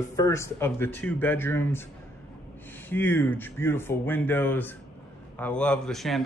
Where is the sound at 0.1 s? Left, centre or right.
Centre.